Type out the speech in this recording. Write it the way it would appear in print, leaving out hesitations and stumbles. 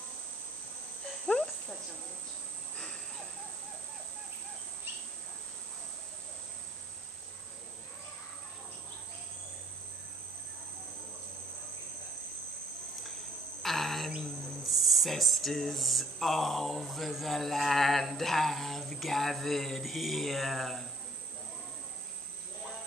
Such a witch. Ancestors of the land have gathered here.